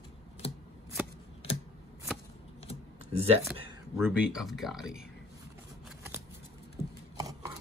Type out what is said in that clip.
Zep, Ruby of Gotti.